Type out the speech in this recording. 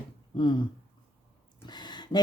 ใน